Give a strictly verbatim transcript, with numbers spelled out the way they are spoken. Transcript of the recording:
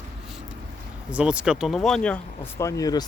Заводське тонування, останній.